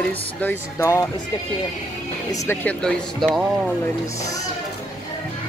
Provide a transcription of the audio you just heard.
2 dólares. Esse daqui é 2 dólares.